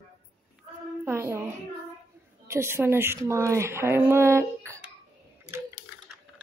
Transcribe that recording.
Alright, y'all. Just finished my homework.